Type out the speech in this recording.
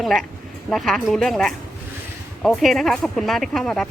แล้วนะคะ รู้เรื่องแล้ว โอเคนะคะ ขอบคุณมากที่เข้ามารับ